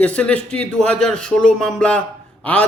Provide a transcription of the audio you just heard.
SLST 2016 মামলা আজ।